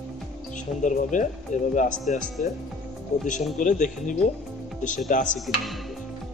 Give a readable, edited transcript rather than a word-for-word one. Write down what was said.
সুন্দরভাবে এভাবে আস্তে আস্তে পজিশন করে দেখে নিব যে সেটা আছে কিনা আমাদের।